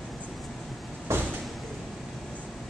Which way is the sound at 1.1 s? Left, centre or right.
Right.